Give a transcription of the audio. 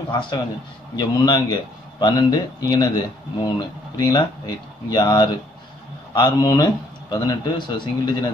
ஃபாஸ்ட்டாக கொஞ்சம். இங்கே முன்னாங்க 12, இங்கே என்னது 3, புரியுங்களா? ரைட். இங்கே 6, 6 3 18. So single digit.